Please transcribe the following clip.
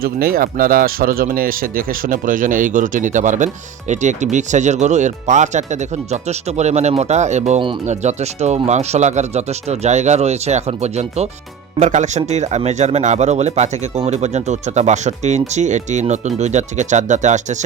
সুযোগ নেই, আপনারা সরজমিনে এসে দেখে শুনে প্রয়োজনে এই গরুটি নিতে পারবেন। এটি একটি বিগ সাইজের গরু। এর পা চারটা দেখুন যথেষ্ট পরিমাণে মোটা এবং যথেষ্ট মাংস লাগার যথেষ্ট জায়গা রয়েছে এখন পর্যন্ত। এবার কালেকশনটির মেজারমেন্ট আবারও বলে, পা থেকে কোমরি পর্যন্ত উচ্চতা 62 ইঞ্চি। এটি নতুন 2 দাঁত থেকে 4 দাঁতে আসতেছে।